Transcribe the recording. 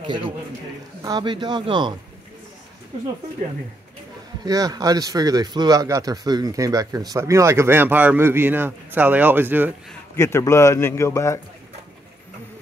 They don't live in caves. I'll be doggone. There's no food down here. Yeah, I just figured they flew out, got their food, and came back here and slept. You know, like a vampire movie, you know? That's how they always do it. Get their blood and then go back.